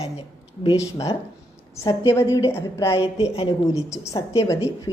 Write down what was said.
ഭീഷ്മർ സത്യവതിയുടെ അഭിപ്രായത്തെ അനുകൂലിച്ചു. സത്യവതി.